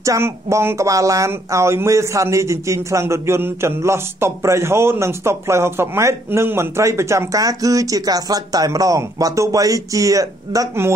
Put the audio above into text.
ចាំបងក្បាលឡានឲ្យមេស្ថានីយ៍ជញ្ជីងថ្លឹងរថយន្តចន្លោះស្តុបព្រែកហូរនិងស្តុបផ្លូវ60ម៉ែត្រនិងមន្ត្រីប្រចាំការគឺជាការស្រេចតែម្ដងបើទោះបីជាដឹក